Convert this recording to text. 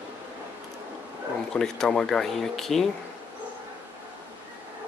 Vamos conectar uma garrinha aqui.